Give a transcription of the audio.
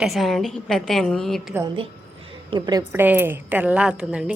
పెట్టేసానండి. ఇప్పుడైతే నీట్గా ఉంది. ఇప్పుడిప్పుడే తెల్లారుతుందండి.